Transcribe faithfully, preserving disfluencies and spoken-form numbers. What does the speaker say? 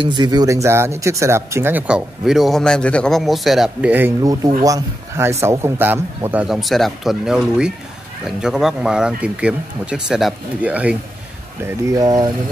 Review đánh giá những chiếc xe đạp chính hãng nhập khẩu. Video hôm nay em giới thiệu các bác mẫu xe đạp địa hình Lutu Quang hai sáu không tám, một dòng xe đạp thuần leo núi dành cho các bác mà đang tìm kiếm một chiếc xe đạp địa hình để đi uh, những.